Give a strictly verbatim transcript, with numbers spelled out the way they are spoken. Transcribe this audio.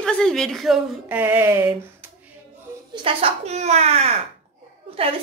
Vocês viram que eu é, está só com uma, um travesseiro.